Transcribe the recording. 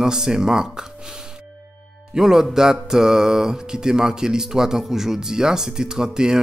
Nan Senmak. Yon lòt dat ki te make listwa tankou jodi a, se te 31.